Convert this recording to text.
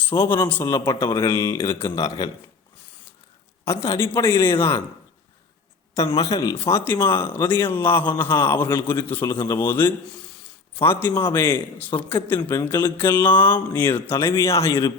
சோபனம் சொல்லப்பட்டவர்கள் இருக்கின்றார்கள். அந்த அடிப்படையிலே தான் தன் மகள் ஃபாத்திமா ரதியல்லாஹு அன்ஹா அவர்கள் குறித்து சொல்கின்ற போது, ஃபாத்திமாவே, சொர்க்கத்தின் பெண்களுக்கெல்லாம் நீர் தலைவியாக.